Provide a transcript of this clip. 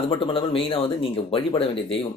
அது மட்டும் இல்லாமல் மெயினாக வந்து நீங்கள் வழிபட வேண்டிய தெய்வம்.